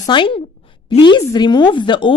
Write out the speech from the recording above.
Sign, please remove the.